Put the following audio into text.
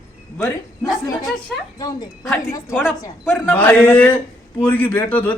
बरे नसण्यापेक्षा. जाऊन दे. हा, ती थोडा परिणाम झाला. बाई, पोरगी भेटत होती.